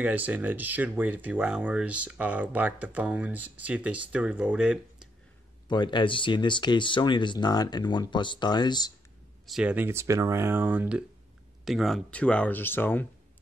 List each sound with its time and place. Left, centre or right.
0.0 s speech: centre
5.7 s speech: centre
9.5 s speech: centre